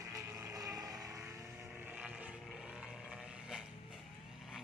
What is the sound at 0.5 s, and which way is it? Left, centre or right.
Vehicle, right.